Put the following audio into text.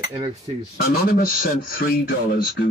NXT's. Anonymous sent $3.